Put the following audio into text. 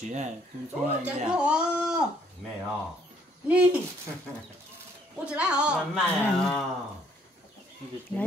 Mẹ.